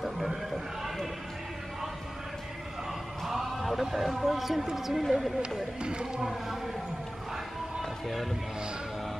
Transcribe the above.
തൊട്ടടുത്ത് വരും. അവിടെ പോയി തിരിച്ച് വില്ലേജിലോട്ട് വരും. കേവലം.